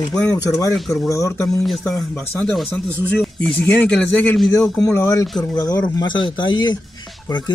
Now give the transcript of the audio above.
Como pueden observar, el carburador también ya está bastante, bastante sucio. Y si quieren que les deje el video cómo lavar el carburador más a detalle, por aquí.